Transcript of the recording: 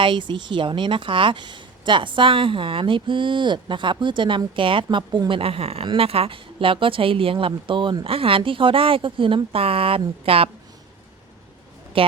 สีเขียวนี่นะคะ จะสร้างอาหารให้พืชนะคะ พืชจะนำแก๊สมาปรุงเป็นอาหารนะคะ แล้วก็ใช้เลี้ยงลำต้น อาหารที่เขาได้ก็คือน้ำตาลกับ แก๊